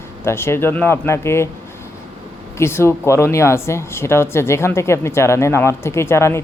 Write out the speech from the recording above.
তা সেজন্য আপনাকে কিছু করণীয় আছে। সেটা হচ্ছে যেখান থেকে আপনি চারা নেন, আমার থেকেই চারা নিতে।